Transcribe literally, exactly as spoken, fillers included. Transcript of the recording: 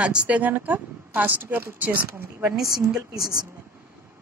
నచ్చితే కనుక ఫాస్ట్గా బుక్ చేసుకోండి. ఇవన్నీ సింగిల్ పీసెస్ ఉన్నాయి.